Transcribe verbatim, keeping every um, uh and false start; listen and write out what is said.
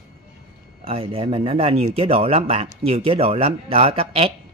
Rồi, để mình nó ra nhiều chế độ lắm bạn, nhiều chế độ lắm. Đó, cấp S.